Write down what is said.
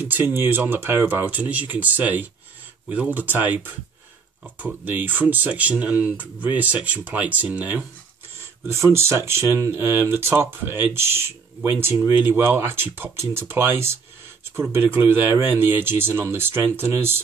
Continues on the powerboat, and as you can see, with all the tape, I've put the front section and rear section plates in now. With the front section, the top edge went in really well, actually popped into place. Just put a bit of glue there around the edges and on the strengtheners.